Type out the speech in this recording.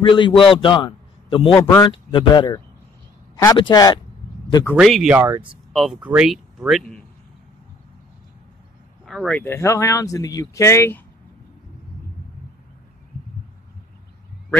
Really well done. The more burnt, the better. Habitat, the graveyards of Great Britain. All right, the Hellhounds in the UK.